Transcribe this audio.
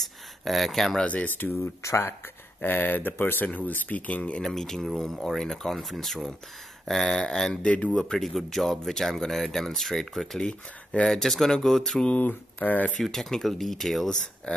Cameras is to track the person who is speaking in a meeting room or in a conference room. And they do a pretty good job, which I'm going to demonstrate quickly. Just going to go through a few technical details.